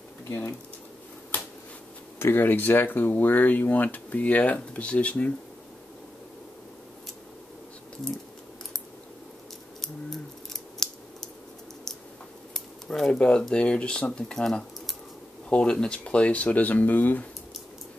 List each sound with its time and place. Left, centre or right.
0.3 s speech: left
2.1 s speech: left
9.8 s scissors: centre
12.5 s speech: centre; by 17.3 s left